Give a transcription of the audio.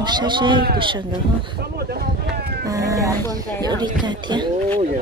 Sẽ sẽ cái sân đó à, hiểu đi cha thế.